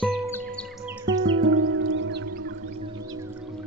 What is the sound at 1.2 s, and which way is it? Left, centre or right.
Music, right.